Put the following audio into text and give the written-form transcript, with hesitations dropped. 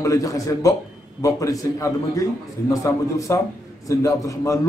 Tàmbalee joxe seen bopp, bokk na ci sëñ Adama Gueye, sëñ Massamba Diop Sam, sëñ Da Abdourahmane.